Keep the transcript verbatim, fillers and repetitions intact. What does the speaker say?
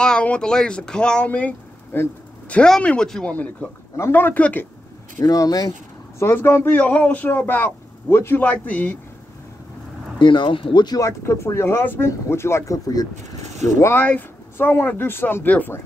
I want the ladies to call me and tell me what you want me to cook. And I'm gonna cook it. You know what I mean? So it's gonna be a whole show about what you like to eat. You know, what you like to cook for your husband, what you like to cook for your, your wife. So I wanna do something different.